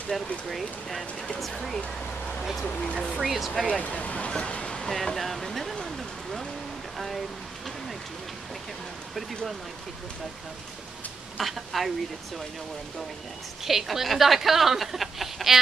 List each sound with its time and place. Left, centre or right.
0.1 s speech: centre
2.7 s speech: left
3.0 s speech: centre
3.8 s speech: left
4.9 s a sound: centre
9.1 s speech: centre
11.3 s speech: centre
13.7 s speech: centre